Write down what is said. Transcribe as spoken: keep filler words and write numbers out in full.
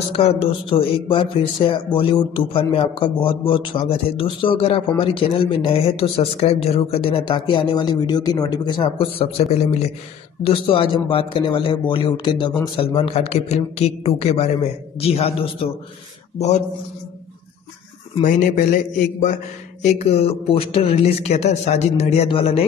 नमस्कार दोस्तों, एक बार फिर से बॉलीवुड तूफान में आपका बहुत बहुत स्वागत है। दोस्तों अगर आप हमारे चैनल में नए हैं तो सब्सक्राइब जरूर कर देना ताकि आने वाली वीडियो की नोटिफिकेशन आपको सबसे पहले मिले। दोस्तों आज हम बात करने वाले हैं बॉलीवुड के दबंग सलमान खान की film kick to के बारे में। जी हाँ दोस्तों, बहुत महीने पहले एक बार एक पोस्टर रिलीज़ किया था साजिद नडियादवाला ने।